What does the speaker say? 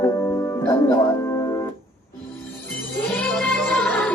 धन्यवाद।